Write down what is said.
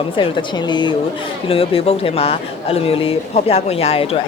မိဆက်တို့သီချင်းလေးကိုဒီလိုမျိုးဘေးပုတ်ထဲမှာအဲ့လိုမျိုးလေးဖော်ပြခွင့်ရတဲ့အတွက်။